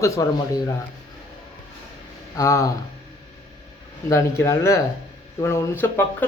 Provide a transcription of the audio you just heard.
வர மாட்டேங்கிறா. இந்த நிற்கிறான்ல, இவனை ஒரு நிமிஷம் பக்கத்தில்.